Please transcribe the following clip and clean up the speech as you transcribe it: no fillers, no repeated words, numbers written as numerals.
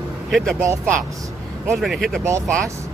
Hit the ball fast. Because when you hit the ball fast,